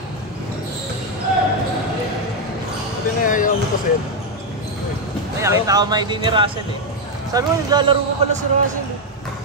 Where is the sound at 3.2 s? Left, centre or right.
Left.